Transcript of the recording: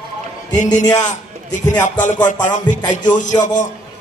তিনিদিনীয়া যিখিনি আপোনালোকৰ প্ৰাৰম্ভিক কাৰ্যসূচী হ'ব।